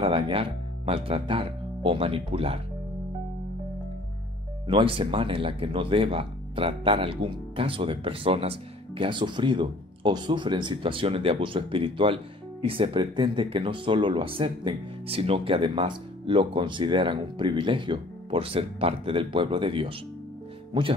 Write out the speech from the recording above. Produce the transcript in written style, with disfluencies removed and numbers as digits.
Dañar, maltratar o manipular. No hay semana en la que no deba tratar algún caso de personas que ha sufrido o sufren situaciones de abuso espiritual y se pretende que no solo lo acepten, sino que además lo consideran un privilegio por ser parte del pueblo de Dios. Muchas